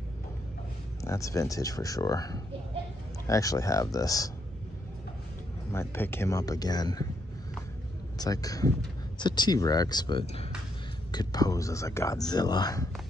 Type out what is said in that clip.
That's vintage for sure. I actually have this. I might pick him up again. It's a T-Rex, but could pose as a Godzilla.